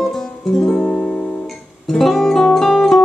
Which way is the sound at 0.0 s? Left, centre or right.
Centre.